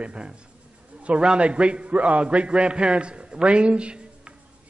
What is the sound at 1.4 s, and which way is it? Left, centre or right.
A man's voice, right.